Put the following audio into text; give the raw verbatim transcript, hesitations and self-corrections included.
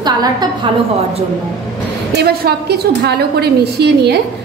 কালারটা ভালো হওয়ার জন্য। এবার সব কিছু ভালো করে মিশিয়ে নিয়ে।